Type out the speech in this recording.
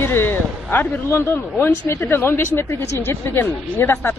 Ар бир рулондон 13 метрден 15 метрге чейин жетпеген недостаток.